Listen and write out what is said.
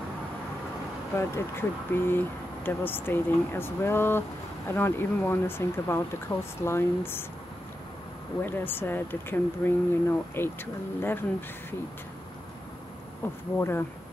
But it could be devastating as well. I don't even want to think about the coastlines where they said it can bring, you know, 8 to 11 feet of water.